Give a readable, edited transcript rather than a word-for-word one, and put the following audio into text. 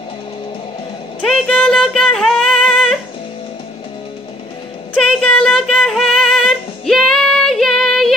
Take a look ahead. Take a look ahead. Yeah, yeah,